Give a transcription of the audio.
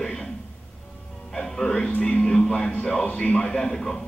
At first, these new plant cells seem identical.